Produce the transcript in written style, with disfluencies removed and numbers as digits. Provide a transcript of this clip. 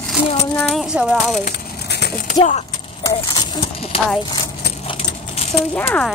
Middle of the night, so it always dark. So yeah.